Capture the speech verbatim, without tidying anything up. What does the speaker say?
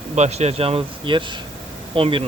Başlayacağımız yer on bir.